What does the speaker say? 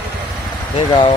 Ini